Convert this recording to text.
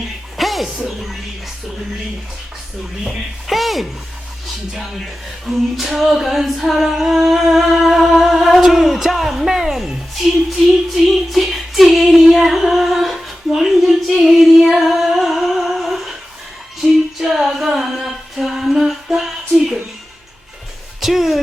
Hey! 쏠리네 쏠리네 쏠리네. Hey! 심장을 훔쳐간 사람. 주자맨. 찐찐찐찐 찐이야, 완전 찐이야. 진짜가 나타났다 지금. 주.